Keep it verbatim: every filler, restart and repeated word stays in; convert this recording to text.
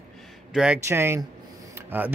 drag chain. Uh,